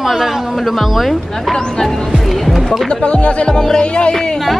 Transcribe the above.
Lumangoy. Pagod na pagod nga sila, Ma'am Rhea eh.